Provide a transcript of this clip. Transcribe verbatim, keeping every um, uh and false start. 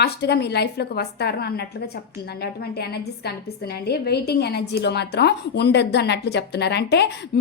ఫాస్ట్గా మీ లైఫ్లోకి వస్తారు అన్నట్లుగా చెప్తుందండి. అటువంటి ఎనర్జీస్ కనిపిస్తున్నాయండి. వెయిటింగ్ ఎనర్జీలో మాత్రం ఉండొద్దు అన్నట్లు చెప్తున్నారు. అంటే.